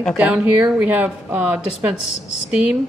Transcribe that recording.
Okay. Down here we have dispense steam.